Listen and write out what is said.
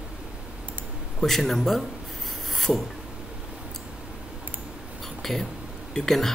Question number 4. Okay, you can.